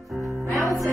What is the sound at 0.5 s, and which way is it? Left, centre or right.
Music, right.